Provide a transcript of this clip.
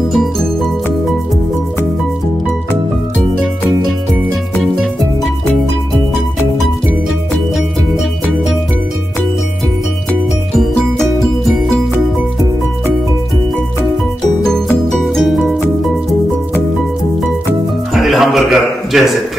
هذه الهمبرجر جهزت.